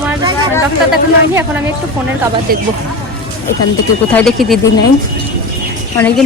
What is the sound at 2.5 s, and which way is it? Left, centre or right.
Speech, right.